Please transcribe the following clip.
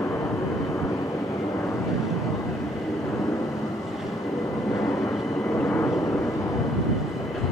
(no speech)